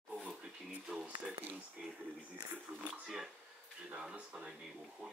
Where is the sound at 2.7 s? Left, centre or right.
Right.